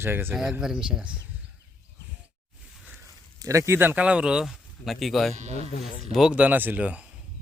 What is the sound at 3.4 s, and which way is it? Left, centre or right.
Speech, right.